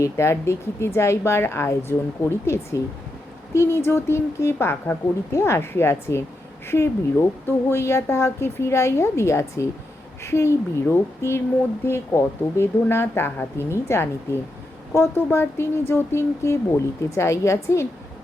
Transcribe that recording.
Theatre দেখিতে যাইবার আয়োজন করিতেছে। তিনি যতীনকে পাখা করিতে আসিয়াছেন, সে বিরক্ত হইয়া তাহাকে ফিরাইয়া দিয়াছে। সেই বিরক্তির মধ্যে কত বেদনা তাহা তিনি জানিতেন। কতবার তিনি যতীনকে বলিতে চাহিয়াছেন।